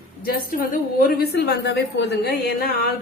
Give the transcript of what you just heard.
Just வந்து ஒரு whistle வந்தாவே போதுங்க. ஏன்னா